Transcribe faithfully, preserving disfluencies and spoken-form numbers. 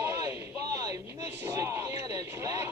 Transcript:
Right by, misses again, and back.